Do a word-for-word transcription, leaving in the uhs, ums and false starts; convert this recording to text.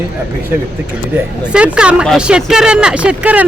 अपेक्षा व्यक्त केलेली आहे. साहेब, काम शेतकऱ्यांना शेतकऱ्यांना.